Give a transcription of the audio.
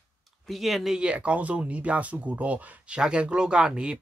ပြီးခဲ့တဲ့နှစ်ရဲ့အကောင်းဆုံးနည်းပြဆုကိုတော့ယာဂန်ကလော့ကနေ